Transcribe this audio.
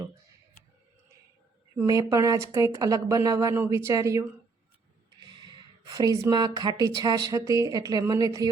મેં પણ આજ કંઈક અલગ બનાવવાનું વિચાર્યું. ફ્રીજમાં ખાટી છાશ હતી એટલે મને થયું.